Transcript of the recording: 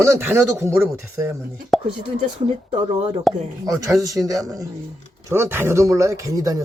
저는 다녀도 공부를 못했어요, 할머니. 그지도 이제 손이 떨어 이렇게. 아, 잘 쓰시는데, 할머니. 저는 다녀도 몰라요. 괜히 다녔.